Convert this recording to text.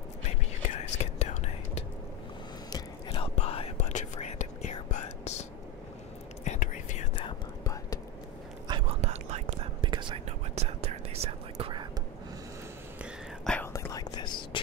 Maybe you guys can donate, and I'll buy a bunch of random earbuds and review them, but I will not like them because I know what's out there and they sound like crap. I only like this.